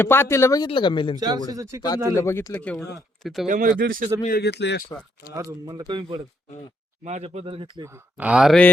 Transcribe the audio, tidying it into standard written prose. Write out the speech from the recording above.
पातेलं बघितलं का मिलिंद केवढं? 400चं चिकन झालं. पातेलं बघितलं केवढं तिथं बघ. त्यामध्ये 150चं मी घेतलं एक्स्ट्रा अजून, म्हणलं कमी पडत, माझ्या पदर घेतले ते. अरे.